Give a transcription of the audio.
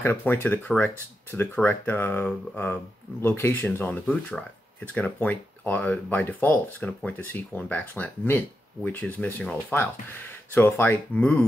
Going to point to the correct locations on the boot drive. It's going to point by default. It's going to point to C:\mint, which is missing all the files. So if I move